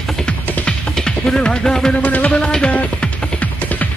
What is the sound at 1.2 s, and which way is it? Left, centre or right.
Music, centre.